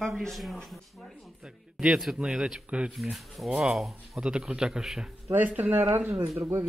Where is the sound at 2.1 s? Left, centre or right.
Centre.